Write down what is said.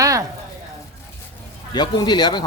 เดี๋ยวกุ้งที่เหลือเป็น